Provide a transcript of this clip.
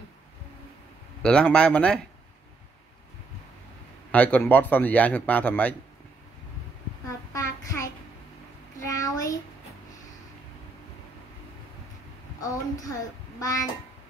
ស្រឡាំងបែរមកនេះហើយកូនបត់សន្យាជាមួយប៉ាថាម៉េច? ប៉ាប៉ាខែក្រោយអូនត្រូវបាន។